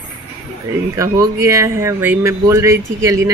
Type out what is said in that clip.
इनका हो गया है। वही मैं बोल रही थी कि अलीना।